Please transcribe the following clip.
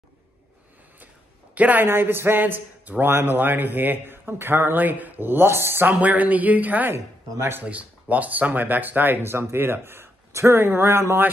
G'day Neighbours fans, it's Ryan Moloney here. I'm currently lost somewhere in the UK. I'm actually lost somewhere backstage in some theatre, touring around my